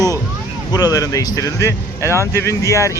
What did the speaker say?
Buraların değiştirildi. Yani Antep'in diğer